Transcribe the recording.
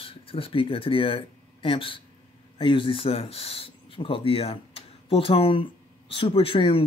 To the speaker, to the amps, I use this something called the Fulltone Supertreme